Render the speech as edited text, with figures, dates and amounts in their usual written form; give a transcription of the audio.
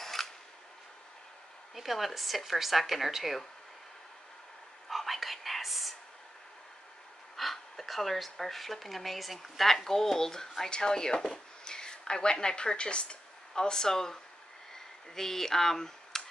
Maybe I'll let it sit for a second or two. Oh my goodness. The colors are flipping amazing. That gold, I tell you. I went and I purchased also the